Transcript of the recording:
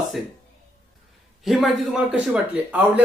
असेल. ही माहिती तुम्हाला कशी वाटली? आवडली?